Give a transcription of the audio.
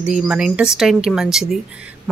మన ఇంటెస్టైన్కి మంచిది.